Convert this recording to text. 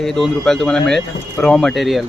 हे 2 रुपयाला तुम्हाला मिळेल रॉ मटेरियल.